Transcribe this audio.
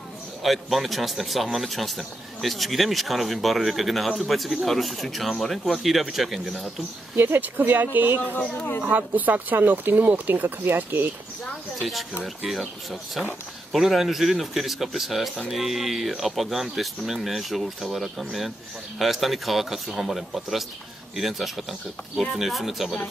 այդ բանը չանցնեմ, սահմանը չանցնեմ։ Ես չգիտեմ ինչքանով իմ բառերը կգնահատվի, բայց եկեք քարոզչություն չհամարենք, ուղղակի իրավիճակ են գնահատում։ Եթե չքվեարկեիք ՀԱԿ կուսակցության օգտին, ում օգտին կքվեարկեիք։ Եթե չքվեարկեի ՀԱԿ կուսակցության, բոլոր այն ուժերին, ովքեր իսկապես Հայաստանի ապագան տեսնում են միայն ժողովրդավարական, միայն Հայաստանի քաղաքացու համար են պատրաստ իրենց աշխատանքը, գործունեությունը ծավալել։